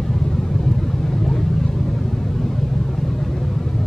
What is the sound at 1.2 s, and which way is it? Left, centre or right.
Vehicle, centre.